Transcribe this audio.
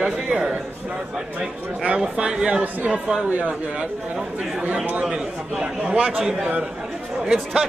We'll find. Yeah, we'll see how far we are here. I don't think we have all that many. I'm watching, but it's touching.